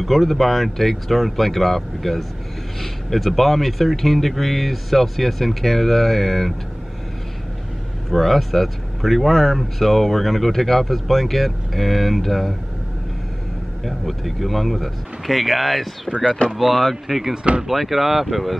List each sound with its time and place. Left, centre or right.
0.0 s speech: centre
8.1 s speech: centre
13.8 s speech: centre
17.4 s speech: right
17.6 s speech: centre